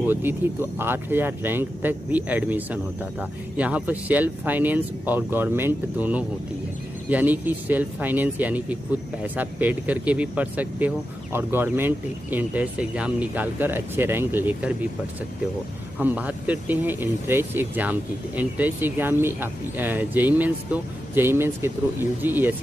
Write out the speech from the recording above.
होती थी तो 8000 रैंक तक भी एडमिशन होता था। यहाँ पर सेल्फ फाइनेंस और गवर्नमेंट दोनों होती है, यानी कि सेल्फ फाइनेंस यानी कि खुद पैसा पेड करके भी पढ़ सकते हो और government entrance exam निकाल कर अच्छे रैंक लेकर भी पढ़ सकते हो। हम बात करते हैं एंट्रेंस एग्ज़ाम की। एंट्रेंस एग्ज़ाम में आप जेईई मेंस, तो जेईई मेंस के through UG।